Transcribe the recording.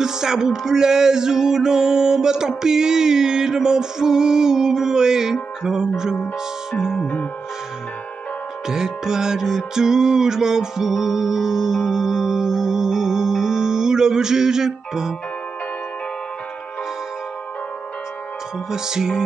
Que ça vous plaise ou non, bah tant pis, je m'en fous, vous m'aimez comme je suis. Peut-être pas du tout, je m'en fous. Ne me jugez pas. Trop facile.